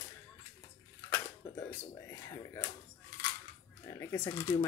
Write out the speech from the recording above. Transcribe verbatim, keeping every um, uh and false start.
Put those away. There we go. And I guess I can do my